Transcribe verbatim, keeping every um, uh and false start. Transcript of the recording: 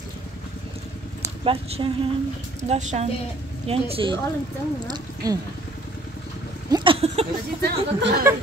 Bát cha đó sang gián gì? Ừ.